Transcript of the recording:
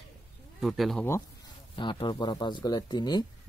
Total হ'ব। 8ৰ পৰা 5 গ'লে 3।